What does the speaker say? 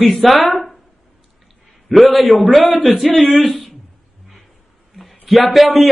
Saint, le rayon bleu de Sirius, qui a permis